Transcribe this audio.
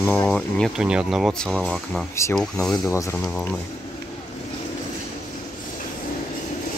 Но нету ни одного целого окна. Все окна выбило взрывной волной.